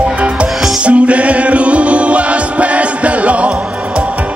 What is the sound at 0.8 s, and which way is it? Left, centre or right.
Music, centre.